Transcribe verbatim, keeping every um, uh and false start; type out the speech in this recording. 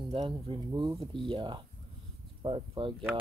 And then remove the uh, spark plug. Uh,